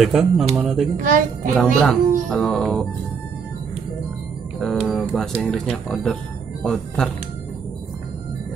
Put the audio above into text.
Kan namanya teh? Berang-berang kalau bahasa Inggrisnya otter.